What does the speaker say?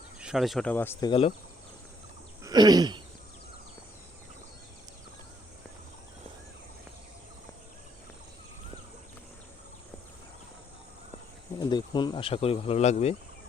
6:30 বাজতে গেল। দেখুন, আশা করি ভালো লাগবে।